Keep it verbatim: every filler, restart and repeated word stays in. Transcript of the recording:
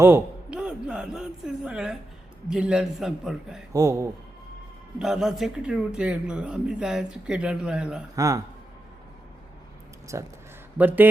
हो. दादाचे सगळ्या जिल्ह्याचा संपर्क आहे. हो हो. दादा सेक्रेटरी होते, आम्ही जायचो केडर राहायला. हां, चालतं. बरं ते.